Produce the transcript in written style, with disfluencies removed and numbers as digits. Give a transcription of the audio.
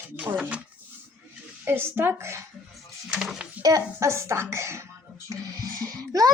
Ой. Ось так. Ось так. Ну,